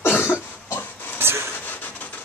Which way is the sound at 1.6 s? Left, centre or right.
Left.